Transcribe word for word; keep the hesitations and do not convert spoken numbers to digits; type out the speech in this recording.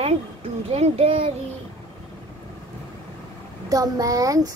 Duran Dairy. The man.